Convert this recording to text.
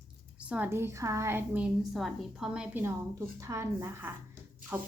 สวัสดีค่ะแอดมิน สวัสดีพ่อแม่พี่น้องทุกท่านนะคะ ขอบ